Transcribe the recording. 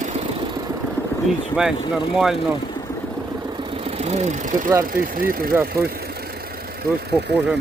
Більш-менш нормально. Ну, четвертий слід вже щось похоже.